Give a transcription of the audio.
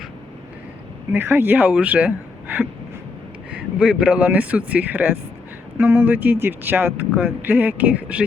Нехай я вже вибрала, несу цей хрест. Ну, молоді дівчатка, для яких життя.